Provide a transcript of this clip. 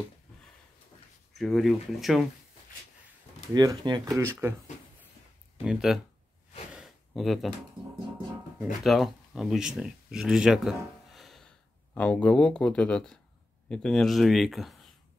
Приварил. Причем верхняя крышка — это вот это металл обычный, железяка. А уголок вот этот — это нержавейка.